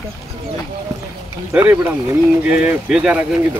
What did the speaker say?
ಸರಿ ಬಿಡಮ್, ನಿಮ್ಗೆ ಬೇಜಾರಾಗಂಗಿದ್ರು.